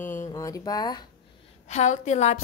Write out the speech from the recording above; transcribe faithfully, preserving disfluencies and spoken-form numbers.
O, di ba? Healthy life.